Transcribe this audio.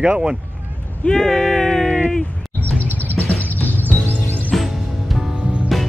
Got one. Yay!